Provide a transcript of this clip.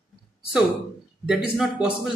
So that is not possible.